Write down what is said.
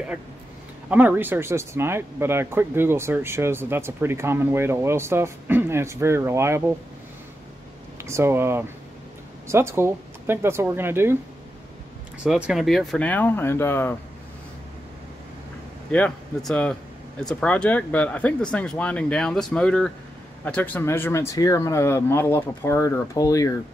I'm going to research this tonight, but a quick Google search shows that that's a pretty common way to oil stuff, and it's very reliable. So that's cool. I think that's what we're going to do. So that's going to be it for now, and yeah, it's a project, but I think this thing's winding down. This motor, I took some measurements here. I'm going to model up a part or a pulley or